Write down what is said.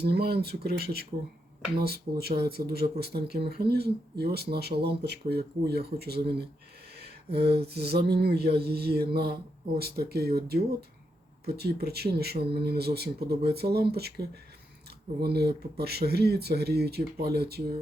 Знімаємо цю кришечку. У нас виходить дуже простенький механізм, і ось наша лампочка, яку я хочу замінити. Заміню я її на ось такий от діод, по тій причині, що мені не зовсім подобаються лампочки. Вони, по-перше, гріються, гріють і палять.